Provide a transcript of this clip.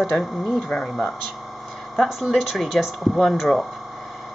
I don't need very much. That's literally just one drop.